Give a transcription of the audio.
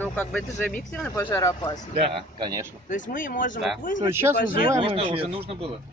Ну, как бы это же объективно пожароопасно. Да, конечно. То есть мы можем их вызвать. То есть сейчас вызываем МЧС. Уже нужно было.